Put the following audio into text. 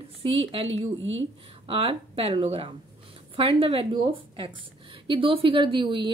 CLUE are parallelogram. Find the value of x. ये दो figure दी हुई।